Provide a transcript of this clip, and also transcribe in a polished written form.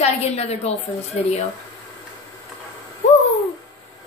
Gotta get another goal for this video. Woo!